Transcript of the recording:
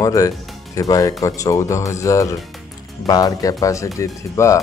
ରେ ଥିବା ଏକ 14,000 ବାର୍ଡ କାପାସିଟି ଥିବା।